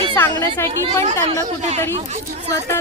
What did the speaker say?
सांगण्यासाठी पण त्यांना कुठेतरी स्वतः.